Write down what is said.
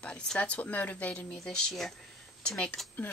So that's what motivated me this year to make